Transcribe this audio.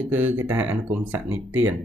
គឺគេថាអនុគមសនិទាន។